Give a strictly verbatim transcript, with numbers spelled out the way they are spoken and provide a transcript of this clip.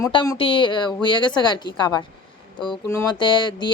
মোটামুটি হয়ে গেছে আর কি কাভার। তো কোনো মতে দিয়ে।